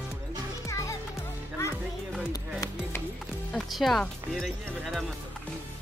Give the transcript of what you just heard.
अच्छा। दे रही है बहरा मत।